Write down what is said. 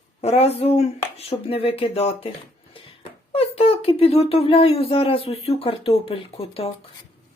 Разом, щоб не викидати. Ось так і підготовляю зараз усю картопельку так.